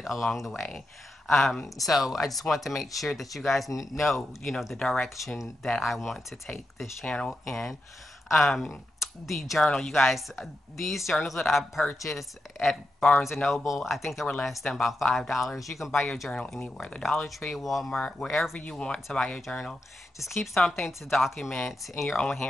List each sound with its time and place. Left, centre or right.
0.0 s speech: centre
7.1 s speech: centre